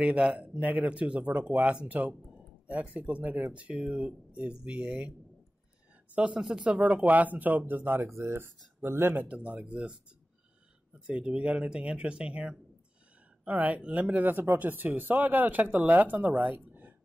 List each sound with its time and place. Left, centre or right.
0.0 s speech: centre
6.1 s speech: centre; by 9.2 s right
9.2 s speech: right
11.1 s speech: centre